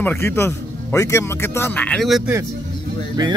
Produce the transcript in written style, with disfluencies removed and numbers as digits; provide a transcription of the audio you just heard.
Marquitos. Oye, qué toda madre, güey, este.